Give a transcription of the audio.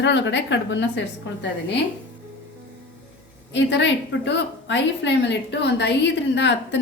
ಅದರೊಳಗಡೆ ಕಡುಬನ್ನು ಸೇರಿಸ್ಕೊಳ್ತಾ ಇದ್ದೀನಿ. ಈ ಥರ ಇಟ್ಬಿಟ್ಟು ಹೈ ಫ್ಲೇಮಲ್ಲಿ ಇಟ್ಟು ಒಂದು 5ರಿಂದ 10.